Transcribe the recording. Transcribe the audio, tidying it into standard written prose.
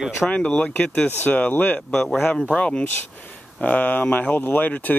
We're trying to get this lit, but we're having problems. I hold the lighter to